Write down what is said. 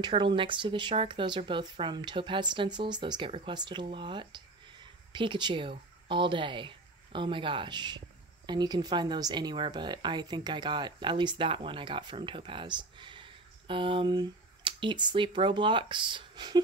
Turtle next to the shark, those are both from Topaz Stencils. Those get requested a lot. Pikachu, all day. Oh my gosh. And you can find those anywhere, but I think I got, at least that one I got from Topaz. Eat, Sleep, Roblox.